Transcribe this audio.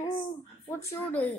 What's your name?